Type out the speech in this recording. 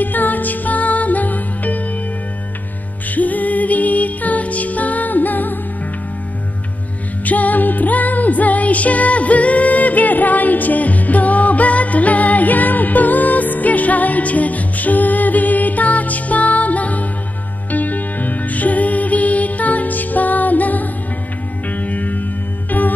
Przywitać Pana, przywitać Pana. Czem prędzej się wybierajcie, do Betlejem pospieszajcie, przywitać Pana, przywitać Pana.